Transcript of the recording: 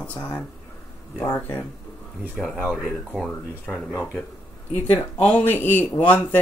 Time. Yeah. Barking. He's got an alligator cornered. He's trying to milk it. You can only eat one thing.